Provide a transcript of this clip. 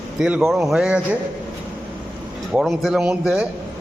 তেল গরম হয়ে গেছে। গরম তেলের মধ্যে